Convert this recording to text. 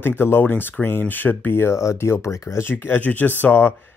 Think the loading screen should be a deal breaker. As you just saw,